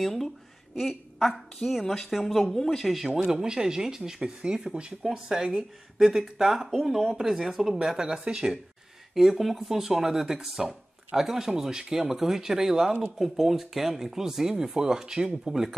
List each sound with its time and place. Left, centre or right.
0.0 s a woman's voice: centre
2.8 s speech: centre
3.3 s speech: centre
6.8 s speech: centre
7.2 s speech: centre
9.1 s speech: centre